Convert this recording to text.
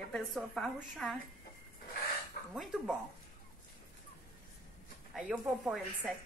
A pessoa para arruchar. Muito bom. Aí eu vou pôr ele secar.